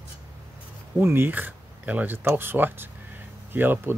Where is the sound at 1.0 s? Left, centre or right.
Right.